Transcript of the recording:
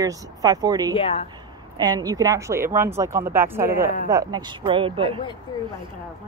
Here's 540. Yeah. And you can actually, it runs like on the backside of that next road. But I went through like one.